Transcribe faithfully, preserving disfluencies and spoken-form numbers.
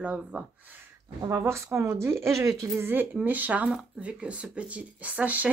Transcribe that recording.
Love. On va voir ce qu'on nous dit et je vais utiliser mes charmes, vu que ce petit sachet